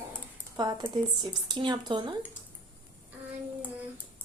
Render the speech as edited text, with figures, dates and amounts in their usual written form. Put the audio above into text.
Patates cips. Kim yaptı onu? Anne.